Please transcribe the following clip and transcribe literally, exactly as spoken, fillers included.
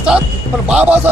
पण बाबासाहेब.